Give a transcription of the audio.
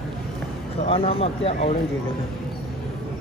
ၶဝ်ဢဝ်ၼမ်ႉမႃးၵႄႈဢဝ်လႆႈလီလႄႈ။